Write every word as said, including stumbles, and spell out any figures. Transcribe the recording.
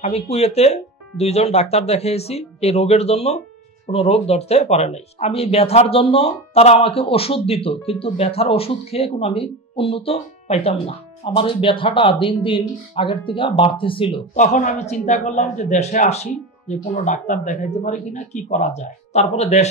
আমি কুয়েতে দুইজন ডাক্তার দেখিয়েছি, এই রোগের জন্য কোনো রোগ ধরতে পারে নাই। আমি ব্যথার জন্য তারা আমাকে ওষুধ দিত, কিন্তু ব্যথার ওষুধ খেয়ে কোনো আমি উন্নত পাইতাম না। আমার এই ব্যথাটা দিন দিন আগের থেকে বাড়তেছিল। তখন আমি চিন্তা করলাম যে দেশে আসি, যে কোনো ডাক্তার দেখাইতে পারি কিনা, কি করা যায়। তারপরে দেশে।